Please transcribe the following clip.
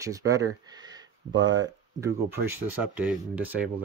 Is better, but Google pushed this update and disabled